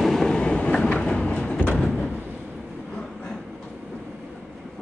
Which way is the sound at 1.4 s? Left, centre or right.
Left.